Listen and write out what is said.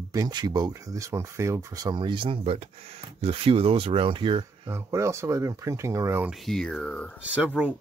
Benchy boat. This one failed for some reason, but there's a few of those around here. What else have I been printing around here? Several